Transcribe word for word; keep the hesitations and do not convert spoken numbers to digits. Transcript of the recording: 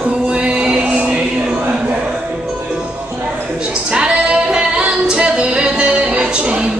Away. She's tattered and tethered their chain.